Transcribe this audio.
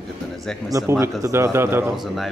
Не взехме самата Златна роза.